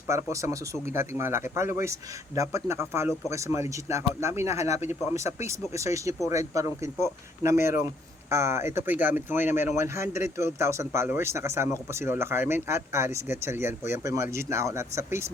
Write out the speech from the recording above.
Para po sa masusugid nating mga lucky followers, dapat naka-follow po kayo sa mga legit na account namin. Na hanapin niyo po kami sa Facebook, i-search niyo po Red Parunquin po na merong ito po yung gamit ko ngayon na merong 112,000 followers. Nakasama ko po si Lola Carmen at Aris Gatchalian po. Yan po yung mga legit na account natin sa Facebook.